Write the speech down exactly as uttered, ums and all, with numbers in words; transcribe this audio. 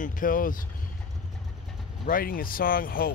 Pills, writing a song, Hope.